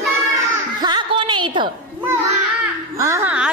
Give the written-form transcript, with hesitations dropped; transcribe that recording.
हा कोण आहे इथं? हा.